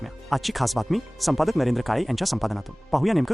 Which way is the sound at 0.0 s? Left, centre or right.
Centre.